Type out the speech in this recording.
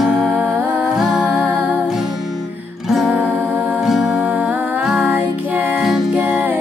I can't get.